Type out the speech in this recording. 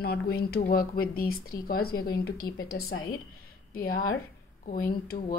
Not going to work with these three chords, we are going to keep it aside. We are going to